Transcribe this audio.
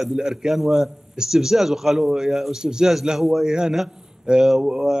الأركان واستفزاز، وقالوا استفزاز له وإهانة.